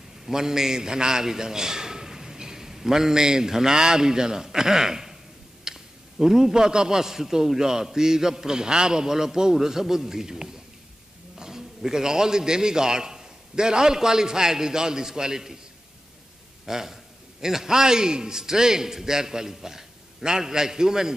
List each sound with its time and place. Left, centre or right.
0.3 s a man's voice: centre
16.6 s a man's voice: centre